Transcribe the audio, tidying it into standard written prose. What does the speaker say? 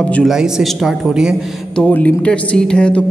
अब जुलाई से स्टार्ट हो रही है, तो लिमिटेड सीट है, तो।